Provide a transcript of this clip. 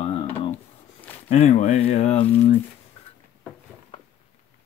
I don't know. Anyway,